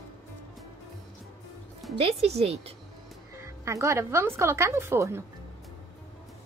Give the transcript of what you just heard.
Desse jeito. Agora, vamos colocar no forno.